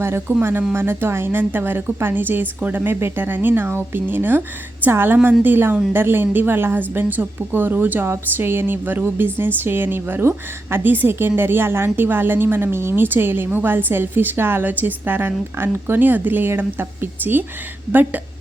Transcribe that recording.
వరకు మనం మనతో అయినంత వరకు పని చేసుకోవడమే బెటర్ అని నా ఒపీనియన్. చాలామంది ఇలా ఉండరులేండి, వాళ్ళ హస్బెండ్స్ ఒప్పుకోరు, జాబ్స్ చేయనివ్వరు, బిజినెస్ చేయనివ్వరు. అది సెకండరీ. అలాంటి వాళ్ళని మనం ఏమీ చేయలేము. వాళ్ళు సెల్ఫిష్గా ఆలోచిస్తారని అనుకొని వదిలేయడం తప్పించి. బట్.